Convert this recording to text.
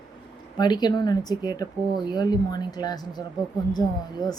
படிக்கணும்னு நினச்சி கேட்டப்போ ஏர்லி மார்னிங் கிளாஸ்ன்னு சொன்னப்போ கொஞ்சம்.